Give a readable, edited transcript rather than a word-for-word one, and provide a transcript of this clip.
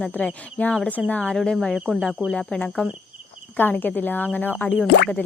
അത്രേ. ഞാൻ അവിടെ ചെന്നാൽ ആരോടെയും വഴക്കുണ്ടാക്കൂല, പിണക്കം കാണിക്കത്തില്ല, അങ്ങനെ അടി ഉണ്ടാക്കത്തില്ല.